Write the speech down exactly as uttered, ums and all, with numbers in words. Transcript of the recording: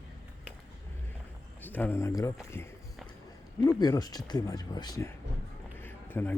Stare nagrobki. Lubię rozczytywać właśnie te nagrobki.